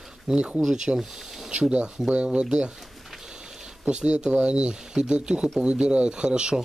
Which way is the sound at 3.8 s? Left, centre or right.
Right.